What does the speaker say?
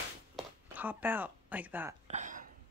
pop out like that.